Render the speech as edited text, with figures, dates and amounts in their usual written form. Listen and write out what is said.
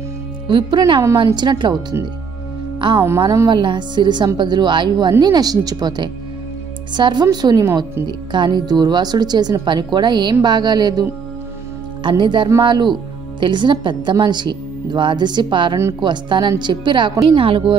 విప్రుని అవమానించినట్లు అవుతుంది. ఆ అవమానం వల్ల సిరి సంపదలు, ఆయువు అన్నీ నశించిపోతాయి, సర్వం శూన్యమవుతుంది. కానీ దూర్వాసుడు చేసిన పని కూడా ఏం బాగాలేదు. అన్ని ధర్మాలు తెలిసిన పెద్ద మనిషి ద్వాదశి పారణకు వస్తానని చెప్పి రాకుండా నాలుగో.